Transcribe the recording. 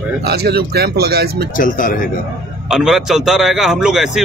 आज का जो कैंप लगा है इसमें चलता रहेगा, अनवरत चलता रहेगा। हम लोग ऐसी।